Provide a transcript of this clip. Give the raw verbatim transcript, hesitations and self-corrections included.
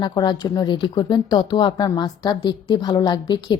করার জন্য রেডি করবেন, তত আপনার মাছটা দেখতে ভালো লাগবে, খেতে।